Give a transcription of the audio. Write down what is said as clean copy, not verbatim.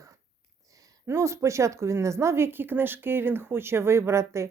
Ну, спочатку він не знав, які книжки він хоче вибрати.